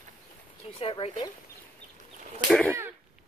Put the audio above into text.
You sat right there.